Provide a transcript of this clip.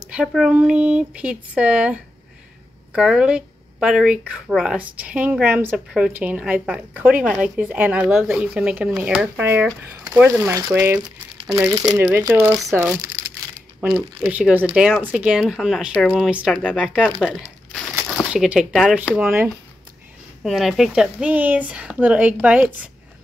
Pepperoni pizza, garlic buttery crust, 10 grams of protein. I thought Kodey might like these, and I love that you can make them in the air fryer or the microwave, and they're just individual. So if she goes to dance again, I'm not sure when we start that back up, but she could take that if she wanted. And then I picked up these little egg bites.